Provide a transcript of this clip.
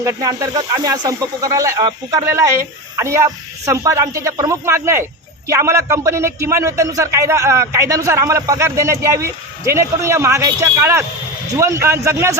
संघटनेअंतर्गत आम्ही हा संप पुकारलेला आहे आणि या संपात आमच्या ज्या प्रमुख मागण्या आहे की आम्हाला कंपनीने किमान वेतनानुसार कायद्यानुसार आम्हाला पगार देण्यात यावी, जेणेकरून या महागाईच्या काळात जीवन जगण्यासाठी.